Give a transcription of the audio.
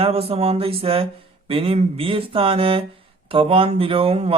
Basamağında ise benim bir tane taban bloğum var.